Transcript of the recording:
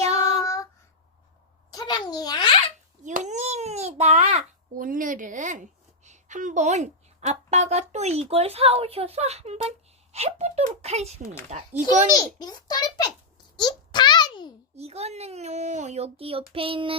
촬영이야? 윤희입니다. 오늘은 한번 아빠가 또 이걸 사오셔서 한번 해보도록 하겠습니다. 이건 신비 미스터리 팩 2탄! 이거는요, 여기 옆에 있는